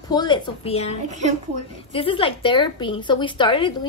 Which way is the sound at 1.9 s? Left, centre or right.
Centre.